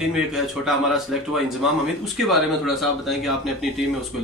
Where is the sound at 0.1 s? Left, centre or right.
Centre.